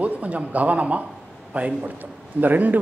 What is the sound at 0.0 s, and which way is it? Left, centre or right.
A man's voice, right.